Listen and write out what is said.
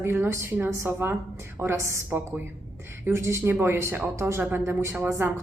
Stabilność finansowa oraz spokój. Już dziś nie boję się o to, że będę musiała zamknąć.